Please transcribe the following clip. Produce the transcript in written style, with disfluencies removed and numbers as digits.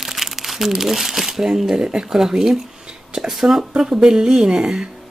Se non riesco a prendere, eccola qui, cioè sono proprio belline.